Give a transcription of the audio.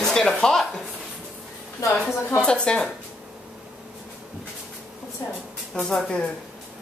Just get a pot. No, because I can't. What's that sound? What sound? That was like a.